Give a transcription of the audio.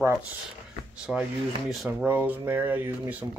Sprouts. So I use me some rosemary. I use me some.